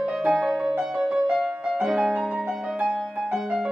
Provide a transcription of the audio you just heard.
(no speech)